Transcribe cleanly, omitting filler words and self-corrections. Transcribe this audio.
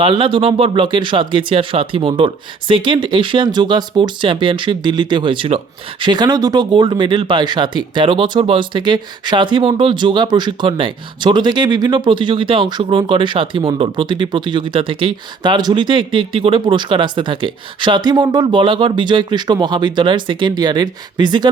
কালনা 2 নম্বর ব্লকের সাতগেছিয়ার সাথী মণ্ডল। Second Asian yoga sports championship দিল্লিতে হয়েছিল, সেখানেও দুটো গোল্ড মেডেল পায় সাথী। 13 বছর বয়স থেকে সাথী মণ্ডল যোগা প্রশিক্ষণ নেয়। ছোট থেকেই বিভিন্ন প্রতিযোগিতায় অংশগ্রহণ করে সাথী মণ্ডল। প্রতিটি প্রতিযোগিতা থেকেই তার ঝুলিতে একটি একটি করে পুরস্কার আসতে থাকে। সাথী মণ্ডল বলাগড় বিজয়কৃষ্ণ মহাবিদ্যালয়ের সেকেন্ড ইয়ারের ফিজিক্যাল।